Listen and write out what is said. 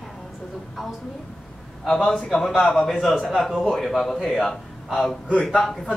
Hàng sử dụng Ausmith. Vâng, xin cảm ơn bà, và bây giờ sẽ là cơ hội để bà có thể gửi tặng cái phần.